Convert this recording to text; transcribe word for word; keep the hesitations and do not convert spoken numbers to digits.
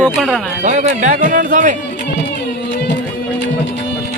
స్వామి, back ఉండండి స్వామి.